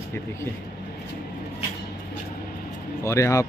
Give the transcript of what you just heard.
ये देखिए, और यहाँ।